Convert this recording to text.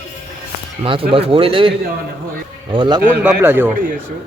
માથું બાથું ઓળી લેવી. હવે લાગુ ને બાબલા જેવો.